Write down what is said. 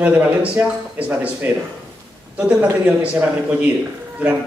De València es va desfer. Tot el material que se va recollir durant